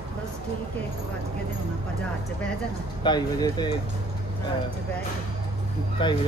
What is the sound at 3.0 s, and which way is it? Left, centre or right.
Speech, centre.